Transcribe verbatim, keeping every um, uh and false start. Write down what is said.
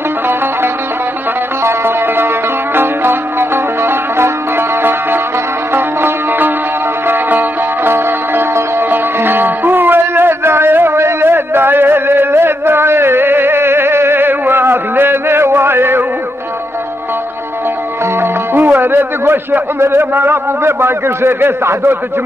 ورد گوش عمر مرابو به بانکر شیخ سعدوت.